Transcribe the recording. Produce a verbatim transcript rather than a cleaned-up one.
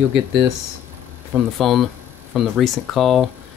You'll get this from the phone from the recent call.